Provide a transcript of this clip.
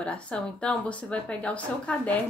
Oração, então, você vai pegar o seu caderno.